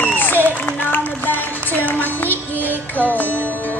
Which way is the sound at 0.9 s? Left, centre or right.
Left.